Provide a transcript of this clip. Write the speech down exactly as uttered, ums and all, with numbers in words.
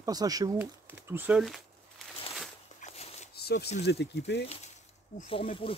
Pas ça chez vous tout seul, sauf si vous êtes équipé ou formé pour le faire.